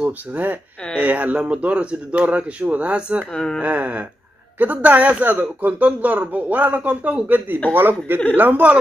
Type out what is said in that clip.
Suubsadee $2, $3 kashuwadaasa kadadaayaas aad $50 walaana 50 ku gadi, 100 ku gadi, 200.